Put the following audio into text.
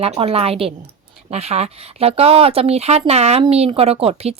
รักออนไลน์เด่นนะคะ แล้วก็จะมีธาตุน้ำมีนกรกฎพิ